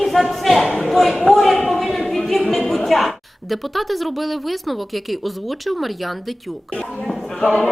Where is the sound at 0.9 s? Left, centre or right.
Centre.